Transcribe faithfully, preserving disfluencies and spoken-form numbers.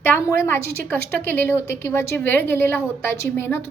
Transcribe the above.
त्यामुळे माझे जे कष्ट केलेले होते किंवा जे वेळ गेलेला होता, जी मेहनत.